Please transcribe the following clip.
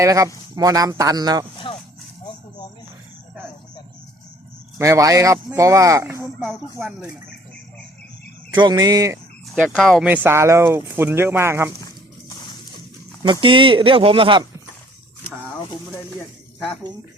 แล้วครับหม้อน้ำตันแล้ว ไม่ไหวครับ เพราะว่า ผมเป่าทุกวันเลยนะ ช่วงนี้จะเข้าเมษาแล้วฝุ่นเยอะมากครับ เมื่อกี้เรียกผมนะครับ ขาวผมไม่ได้เรียกครับผม